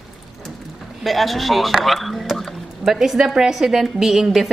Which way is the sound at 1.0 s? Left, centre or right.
Centre.